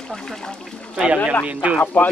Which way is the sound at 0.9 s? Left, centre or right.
Centre.